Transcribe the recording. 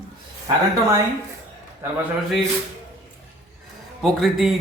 কারেন্টও নাই, তার পাশাপাশি প্রকৃতি।